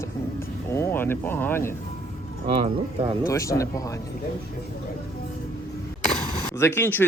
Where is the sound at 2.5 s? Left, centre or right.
Centre.